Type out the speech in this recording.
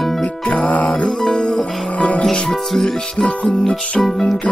Mikado. Und du schwitzt wie ich nach 100 Stunden.